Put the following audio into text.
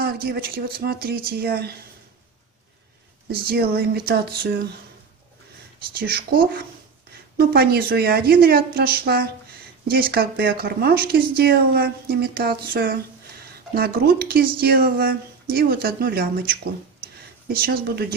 Так, девочки, вот смотрите, я сделала имитацию стежков. Ну, по низу я один ряд прошла. Здесь как бы я кармашки сделала, имитацию, на грудки сделала и вот одну лямочку. И сейчас буду